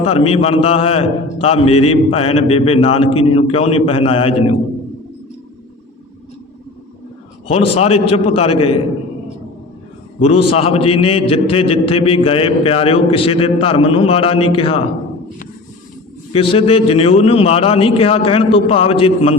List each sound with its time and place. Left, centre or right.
0.0 s a man's voice: left
7.4 s a man's voice: left
10.2 s a man's voice: left
16.3 s a man's voice: left